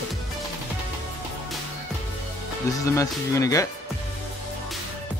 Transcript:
This is the message you're going to get.